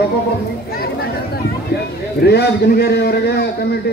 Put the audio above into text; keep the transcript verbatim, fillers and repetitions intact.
ರಿಯಾಜ್ ಗಿನಗೇರಿ ಅವರಿಗೆ ಕಮಿಟಿ.